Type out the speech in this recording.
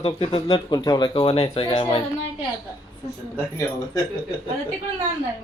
तो तिथंच लटकून ठेवलाय, कवा न्यायचा काय माहिती. नाही काय आता. धन्यवाद. आता तिकडून आणणार.